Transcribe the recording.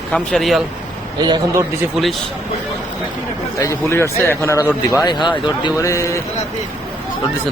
খামসা Real. এই এখন দৌড় দিছে পুলিশ, এই যে পুলিশ আসছে, এখন এরা দৌড় দিবা। হ্যাঁ, দৌড় দিব রে, দৌড় দিছে।